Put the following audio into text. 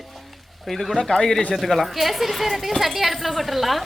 இப்போ இது கூட காய்கறி சேர்த்துக்கலாம். கேசரி செய்யறதுக்கு சட்டி அடுப்பில் போட்டுடலாம்.